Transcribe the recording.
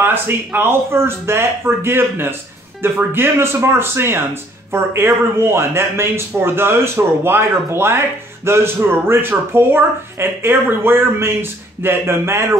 He offers that forgiveness, the forgiveness of our sins for everyone. That means for those who are white or black, those who are rich or poor, and everywhere means that no matter